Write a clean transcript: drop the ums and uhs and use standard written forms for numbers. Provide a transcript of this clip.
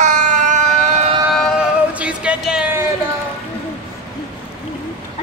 Oh, she's kicking!